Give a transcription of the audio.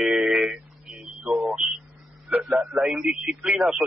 La indisciplina.